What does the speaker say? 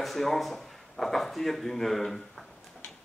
Séance à partir d'une